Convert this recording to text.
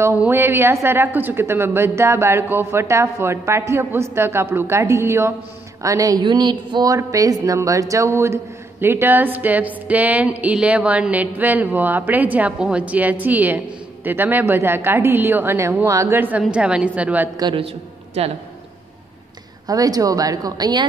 તો હું એવી આશા રાખું છું કે તમે બધા બાળકો ફટાફટ પાઠ્યપુસ્તક આપણું કાઢી લ્યો અને unit 4, page number 14, little steps 10, 11 ને 12 આપણે જ્યાં પહોંચ્યા છીએ તે તમે બધા કાઢી લ્યો અને હું આગળ સમજાવવાની શરૂઆત કરું છું. ચાલો, હવે જુઓ બાળકો, અહીંયા.